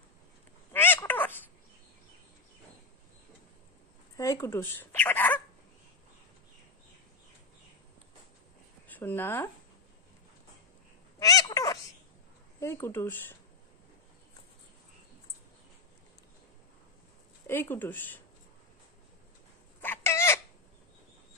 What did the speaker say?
এই কুটুস, সোনা, এই কুটুস, এই কুটুস।